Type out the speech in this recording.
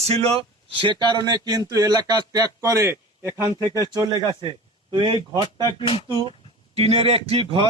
ছিল, সে কারণে কিন্তু এলাকা ত্যাগ করে এখান থেকে চলে গেছে। তো এই ঘরটা কিন্তু টিনের একটি ঘর।